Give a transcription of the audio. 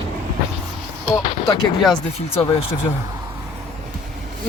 O, takie gwiazdy filcowe jeszcze wziąłem.